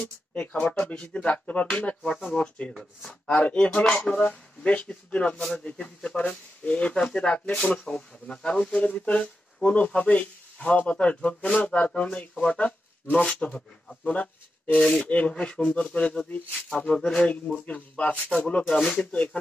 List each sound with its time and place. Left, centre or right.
0.0 s speech: left
2.7 s speech: centre
3.3 s speech: left
14.8 s speech: centre
15.0 s speech: left
16.5 s speech: centre
16.8 s speech: centre